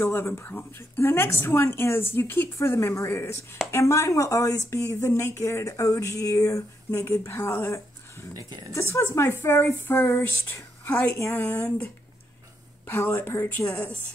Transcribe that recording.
11 prompt. The next one is you keep for the memories, and mine will always be the Naked OG Naked palette. Naked. This was my very first high-end palette purchase.